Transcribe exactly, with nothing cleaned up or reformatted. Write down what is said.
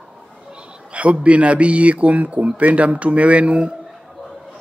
Hubbi nabiyikum, kumpenda mtume wenu.